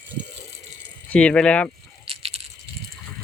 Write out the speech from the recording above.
ฉีดไปเลยครับ